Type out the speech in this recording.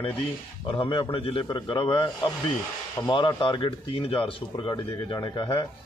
दी और हमें अपने ज़िले पर गर्व है। अब भी हमारा टारगेट 3000 से ऊपर गाड़ी लेके जाने का है।